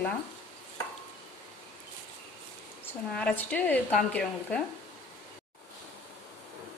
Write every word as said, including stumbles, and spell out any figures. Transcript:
So நான் அரைச்சிட்டு காமிக்கிறேன் உங்களுக்கு.